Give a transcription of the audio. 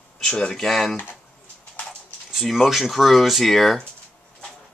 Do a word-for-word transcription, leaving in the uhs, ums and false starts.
Show that again. So you motion cruise here.